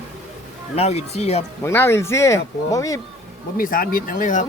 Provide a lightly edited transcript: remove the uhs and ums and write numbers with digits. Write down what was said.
นาวอินทรีย์ครับ บักนาวอินทรีย์ ครับผม บ่มี บ่มีสารพิษหยังเลยครับ